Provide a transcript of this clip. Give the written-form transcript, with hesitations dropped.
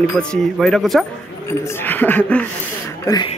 पछि भइरहेको छ।